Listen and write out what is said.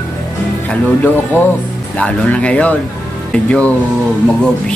Saludo ako, lalo na ngayon. Medyo mag-umpisa.